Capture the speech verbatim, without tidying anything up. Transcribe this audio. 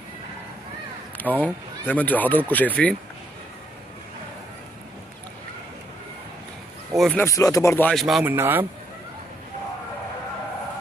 اهو زي ما أنتم حضراتكم شايفين. وفي نفس الوقت برضه عايش معاهم النعام.